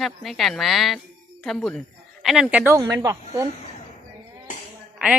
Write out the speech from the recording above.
ครับในการมาทำบุญอันนั้นกระด้งแมันบอกเพื่อน อันนั้น